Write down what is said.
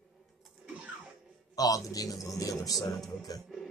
Oh, the demon's on the other side. Okay.